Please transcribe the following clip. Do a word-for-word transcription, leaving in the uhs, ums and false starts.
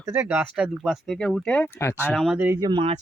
গাছটা দুপাশ থেকে উঠে। আচ্ছা। আর আমাদের এই যে মাছ।